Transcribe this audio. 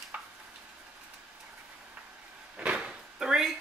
3